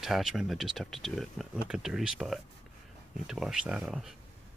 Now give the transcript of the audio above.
Attachment, I just have to do it. Look, a dirty spot. Need to wash that off.